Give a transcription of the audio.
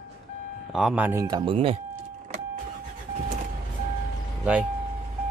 Đó, màn hình cảm ứng này. Đây.